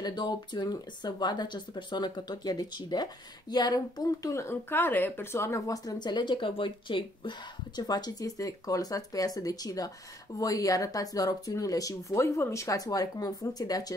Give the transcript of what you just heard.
Două opțiuni să vadă această persoană că tot ea decide, iar în punctul în care persoana voastră înțelege că voi ce faceți este că o lăsați pe ea să decidă, voi îi arătați doar opțiunile și voi vă mișcați oarecum în funcție de